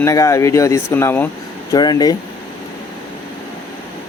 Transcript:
చిన్నగా వీడియో తీసుకున్నాము చూడండి.